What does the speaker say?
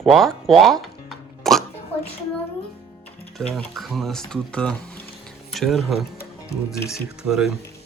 Ква-ква. Хоч, шановні. Так, у нас тут черга от зі всіх тварин.